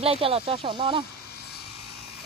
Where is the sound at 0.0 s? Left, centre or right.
Right.